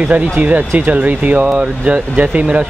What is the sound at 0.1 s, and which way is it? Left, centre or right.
Speech, right.